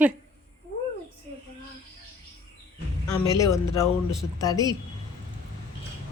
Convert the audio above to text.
ಆಮೇಲೆ ಒಂದು ರೌಂಡ್ ಸುತ್ತಾಡಿ.